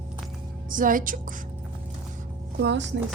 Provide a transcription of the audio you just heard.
Зайчик. Класний.